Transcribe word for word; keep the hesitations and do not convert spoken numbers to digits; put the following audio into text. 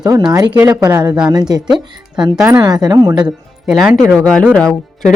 నారికేళ ఫలాలు దానం చేస్తే సంతాన నాశనం ఉండదు, ఎలాంటి రోగాలు రావు, చెడు.